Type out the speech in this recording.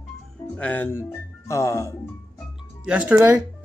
And yesterday,